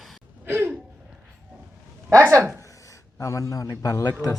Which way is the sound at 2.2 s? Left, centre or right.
Right.